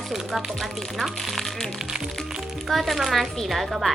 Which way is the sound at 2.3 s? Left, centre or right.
Centre.